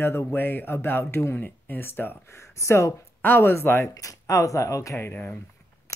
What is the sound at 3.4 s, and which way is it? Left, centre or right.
Speech, left.